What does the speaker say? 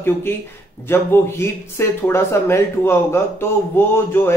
क्योंकि जब वो हीट से थोड़ा सा मेल्ट हुआ होगा तो वो जो